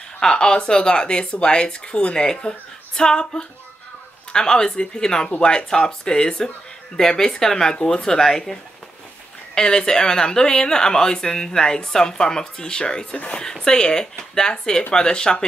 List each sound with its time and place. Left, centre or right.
0.2 s speech: centre
9.6 s speech: centre